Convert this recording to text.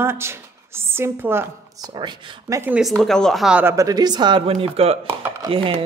Much simpler. Sorry, I'm making this look a lot harder, but it is hard when you've got your